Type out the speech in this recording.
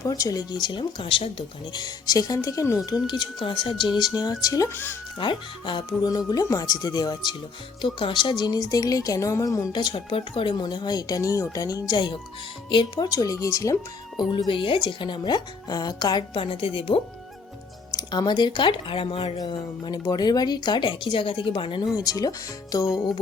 পর চলে গিয়েছিলাম কাঁসার দোকানে। সেখান থেকে নতুন কিছু কাঁসার জিনিস নেওয়ার ছিল আর পুরোনোগুলো মাজতে দেওয়ার ছিল। তো কাঁসার জিনিস দেখলেই কেন আমার মনটা ছটফট করে, মনে হয় এটা নিই ওটা নিই। যাই হোক, এরপর চলে গিয়েছিলাম উলুবেড়িয়ায়, যেখানে আমরা কার্ড বানাতে দেব। আমাদের কার্ড আর আমার মানে বরের বাড়ির কার্ড একই জায়গা থেকে বানানো হয়েছিল। তো ও।